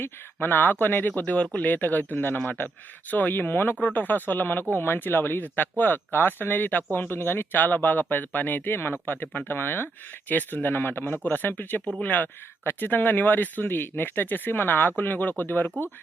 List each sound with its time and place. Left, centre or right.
0.3 s speech: left
3.8 s speech: left
7.1 s speech: left